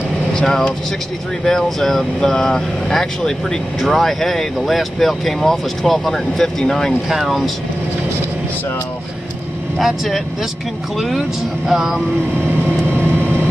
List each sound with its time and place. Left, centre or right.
0.3 s speech: centre
7.1 s speech: centre
9.8 s speech: centre